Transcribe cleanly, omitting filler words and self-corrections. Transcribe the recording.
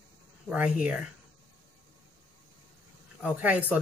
Right here. Okay, so